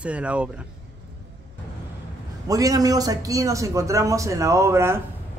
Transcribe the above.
De la obra. Muy bien amigos, aquí nos encontramos en la obra.